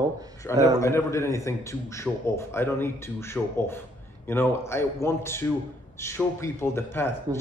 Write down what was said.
I never did anything to show off. I don't need to show off. You know, I want to show people the path.